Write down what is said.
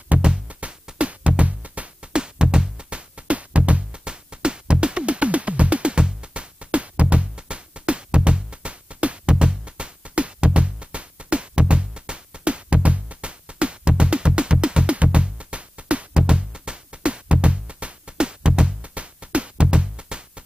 (no speech)